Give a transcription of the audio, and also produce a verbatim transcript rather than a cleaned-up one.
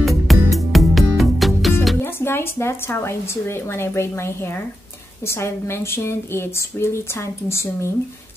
So yes guys, that's how I do it when I braid my hair. As I've mentioned, it's really time consuming.